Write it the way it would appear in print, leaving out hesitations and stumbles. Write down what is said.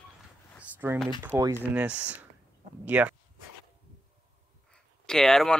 Extremely poisonous. Yeah. Okay, I don't want.